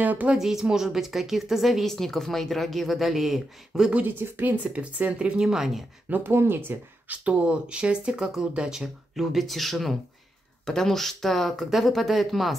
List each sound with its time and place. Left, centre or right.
0.0 s speech: right
0.3 s a woman's voice: centre
3.9 s speech: right
4.7 s speech: right
5.5 s speech: centre
6.0 s speech: right
6.3 s speech: right
7.1 s speech: right; by 12.5 s centre